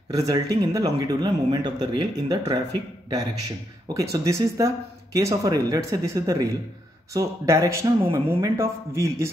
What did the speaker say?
resulting in the longitudinal movement of the rail in the traffic direction. Okay, so this is the case of a rail. Let's say this is the rail. So directional movement of wheel is